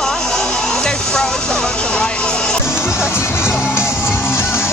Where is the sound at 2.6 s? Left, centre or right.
Left.